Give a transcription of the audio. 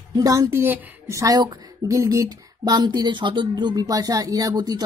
ডান তীরে শায়ক গিলগিট, বাম তীরে শতদ্রু, বিপাশা, ইরাবতী।